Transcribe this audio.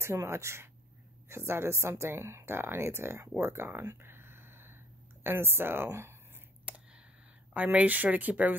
too much, because that is something that I need to work on. And so I made sure to keep everything.